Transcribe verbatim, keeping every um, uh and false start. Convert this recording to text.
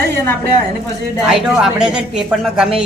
અને આપણે એની પછી હા, તો આપણે છે ને પેપરમાં ગમે.